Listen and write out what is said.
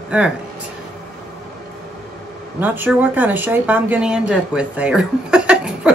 All right. Not sure what kind of shape I'm going to end up with there, but